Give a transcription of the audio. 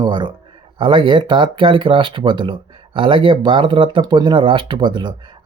వారు, అలాగే తాత్కాలిక రాష్ట్రపతులు, అలాగే భారతరత్న పొందిన రాష్ట్రపతులు.